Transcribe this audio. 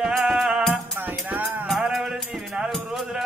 మానవుడు జీవి 4 రోజుల.